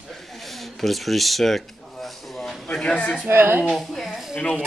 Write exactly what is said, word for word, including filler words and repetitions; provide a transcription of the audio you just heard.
But it's pretty sick. I guess it's Really? cool. In a